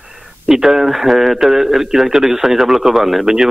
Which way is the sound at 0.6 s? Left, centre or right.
Centre.